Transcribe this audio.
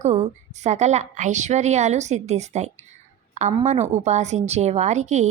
సకల ఐశ్వర్యాలు సిద్ధిస్తాయి. అమ్మను ఉపాసించే వారికి.